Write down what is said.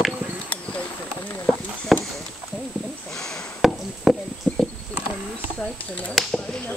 And you can go to any one of these sounds or any sound. And when you strike the note hard enough.